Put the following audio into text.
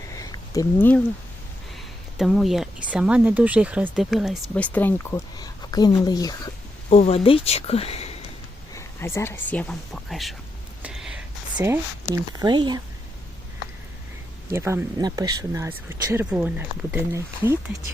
Темніло. Тому я і сама не дуже їх роздивилась, бистренько вкинула їх у водичку. А зараз я вам покажу. Це німфея. Я вам напишу назву. Червона буде не квітать.